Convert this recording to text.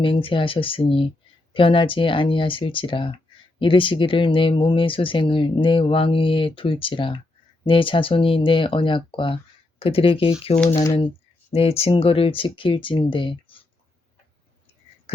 맹세하셨으니 변하지 아니하실지라. 이르시기를 내 몸의 소생을 내 왕위에 둘지라. 내 자손이 내 언약과 그들에게 교훈하는 내 증거를 지킬진대.